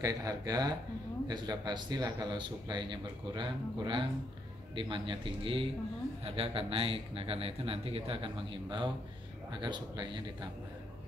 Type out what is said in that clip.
Terkait harga, ya sudah pastilah kalau suplainya berkurang, kurang, demandnya tinggi, harga akan naik. Nah, karena itu nanti kita akan menghimbau agar suplainya ditambah.